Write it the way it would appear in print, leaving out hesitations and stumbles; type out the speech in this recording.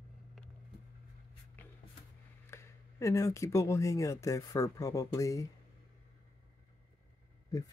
And now Kipo will hang out there for probably the